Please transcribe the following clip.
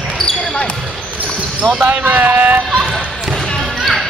ノータイム。